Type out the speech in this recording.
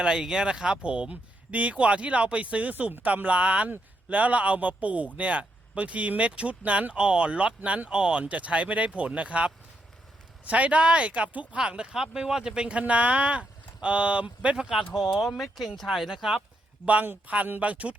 อะไรอย่างเงี้ยนะครับผมดีกว่าที่เราไปซื้อสุ่มตามร้าน แล้วเราเอามาปลูกเนี่ยบางทีเม็ดชุดนั้นอ่อนล็อตนั้นอ่อนจะใช้ไม่ได้ผลนะครับ ใช้ได้กับทุกผักนะครับ ไม่ว่าจะเป็นคะน้า เม็ดผักกาดหอมเม็ดเข่งไฉ่นะครับ บางพันธุ์บางชุด